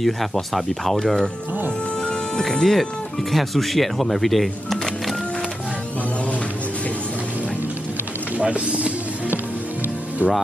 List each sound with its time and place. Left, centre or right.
0.0 s speech: centre
2.5 s speech: centre
8.4 s speech: right
10.2 s speech: right